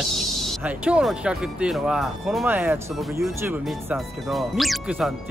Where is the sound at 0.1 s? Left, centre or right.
Centre.